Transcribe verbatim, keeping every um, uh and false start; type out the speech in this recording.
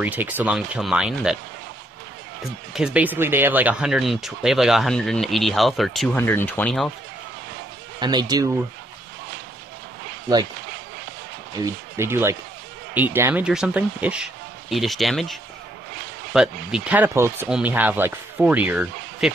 Takes so long to kill mine that because basically they have like a hundred and they have like a hundred and eighty health or two hundred and twenty health, and they do like maybe they do like eight damage or something ish, eight-ish damage. But the catapults only have like forty or fifty.